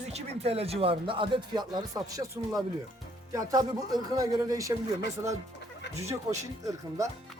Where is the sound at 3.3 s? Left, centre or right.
Centre.